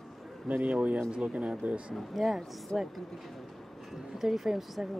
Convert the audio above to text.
Many OEMs looking at this. And Yeah, it's slick. 30 frames per second.